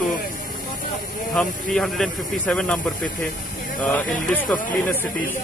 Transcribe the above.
तो हम 357 नंबर पे थे in list of cleanest cities.